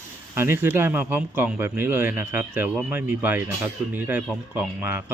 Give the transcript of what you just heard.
อันนี้คือได้มาพร้อมกล่องแบบนี้เลยนะครับ แต่ว่าไม่มีใบนะครับชุดนี้ได้พร้อมกล่องมา